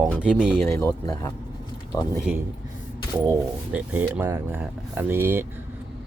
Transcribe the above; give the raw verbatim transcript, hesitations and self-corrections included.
ของที่มีในรถนะครับ ตอนนี้ โอ้เละเทะมากนะฮะ อันนี้